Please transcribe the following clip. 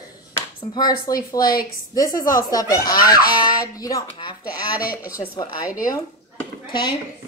Some parsley flakes. This is all stuff that I add. You don't have to add it. It's just what I do. Okay.